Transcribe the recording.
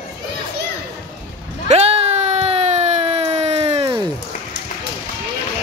Hey!